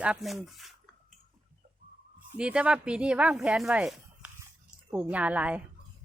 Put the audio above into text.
อัพหนึ่ง ดีแต่ว่าปีนี้วางแผนไว้ ปลูกหญ้าหลาย